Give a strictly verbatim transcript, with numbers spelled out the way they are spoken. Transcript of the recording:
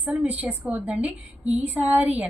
అస్సలు మిస్ చేసుకోవద్దండి ఈసారి.